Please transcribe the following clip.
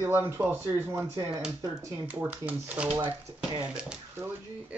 11-12 Series 110 and 13-14 Select and Trilogy.